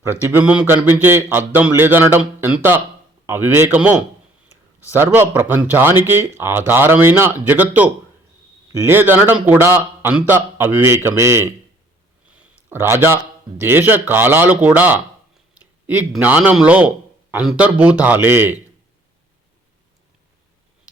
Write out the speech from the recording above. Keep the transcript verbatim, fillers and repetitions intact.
ప్రతిబింబం కనిపించే అద్దం లేదనడం ఎంత అవివేకమో, సర్వ ప్రపంచానికి ఆధారమైన జగత్తు లేదనడం కూడా అంత అవివేకమే. రాజా, దేశ కాలాలు కూడా ఈ జ్ఞానంలో అంతర్భూతాలే.